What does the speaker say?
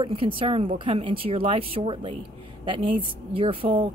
Concern will come into your life shortly that needs your full